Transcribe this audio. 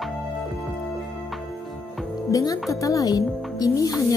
Dengan kata lain, ini hanya